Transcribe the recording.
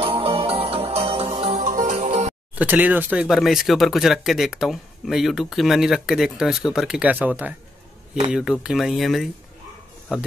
तो चलिए दोस्तों, एक बार मैं इसके ऊपर कुछ रख के देखता हूँ। मैं यूट्यूब की मनी रख के देखता हूँ इसके ऊपर कि कैसा होता है। ये यूट्यूब की मनी है मेरी। अब।